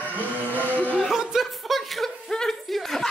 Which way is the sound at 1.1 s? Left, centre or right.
Centre.